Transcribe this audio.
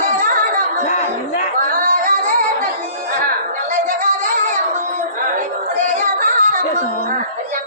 కాదమ్మ, కాదే తల్లి, కాదే అమ్మ.